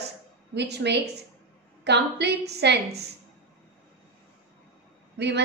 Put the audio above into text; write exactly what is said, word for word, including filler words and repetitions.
Which makes complete sense. We must.